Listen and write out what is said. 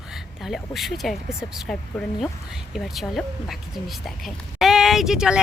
তাহলে অবশ্যই চ্যানেলটাকে সাবস্ক্রাইব করে নিও। এবার চলো বাকি জিনিস দেখাই। এই যে চলে।